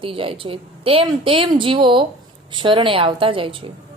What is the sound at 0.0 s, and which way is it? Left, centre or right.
A woman's voice, right.